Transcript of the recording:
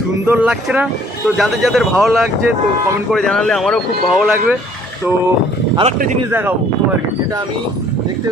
সুন্দর লাগছে না? তো যাদের যাদের ভালো লাগছে তো কমেন্ট করে জানালে আমারও খুব ভালো লাগবে। তো আরেকটা জিনিস দেখাবো তোমাদেরকে, যেটা আমি দেখতে।